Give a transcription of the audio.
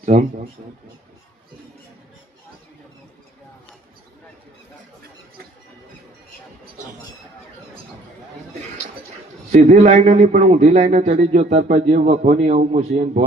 સીધી લાઈન નહીં પણ ઊંધી લાઈને ચડી ગયો. તાર પાસે જે વખોની આવું હું શેન.